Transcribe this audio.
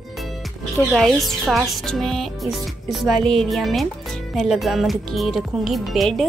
तो guys first में इस वाले एरिया में मैं लगा मतलब कि रखूँगी बेड।